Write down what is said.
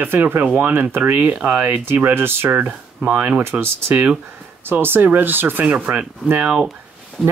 Fingerprint 1 and 3, I deregistered mine, which was 2. So I'll say register fingerprint. Now